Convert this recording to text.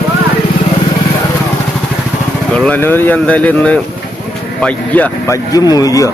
വെള്ളന്നൂർ ചന്തയിൽ ഇന്ന് പയ്യും മൂരിയോ.